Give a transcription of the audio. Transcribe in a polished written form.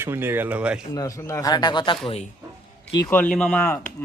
শুনে গেল ভাই। না। আর একটা কথা কই, কি করলি মামা?